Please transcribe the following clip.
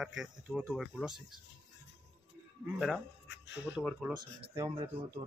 Que tuvo tuberculosis. ¿Verdad? Tuvo tuberculosis. Este hombre tuvo tuberculosis.